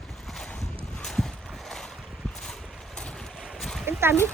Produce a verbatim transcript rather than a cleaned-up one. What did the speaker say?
เป็นตามี